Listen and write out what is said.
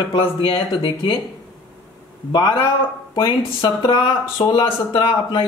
Plus दिया है तो देखिए 12.17 16 17 अपना।